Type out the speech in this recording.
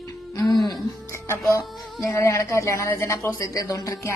അപ്പൊ ഞങ്ങൾ ഞങ്ങളുടെ കല്യാണാലോചന പ്രോസസ് ചെയ്തോണ്ടിരിക്കുകയാണ്.